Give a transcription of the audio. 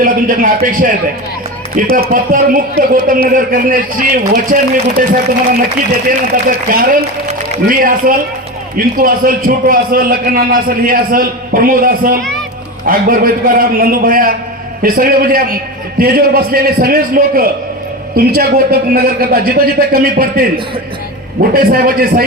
तुमच्याकडे अपेक्षा आहेत. इथं पत्थरमुक्त गौतमनगर करण्याची वचन मी गुटे साहेब तुम्हाला नक्की देते. आणि त्याचं कारण मी असल, इंतू असल, छोटू असल, लखनाना असल, हे असल, प्रमोद असल, अकबर भाई, तुकाराम, नंदू भैया, हे सगळे म्हणजे स्टेजवर बसलेले सगळेच लोक तुमच्या गौतम नगर करता जिथं जिथं कमी पडतील, गुटे साहेबाचे.